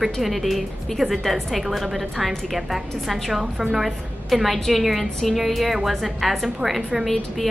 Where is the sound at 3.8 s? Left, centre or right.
Centre.